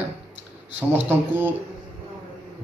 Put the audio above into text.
ସମସ୍ତଙ୍କୁ।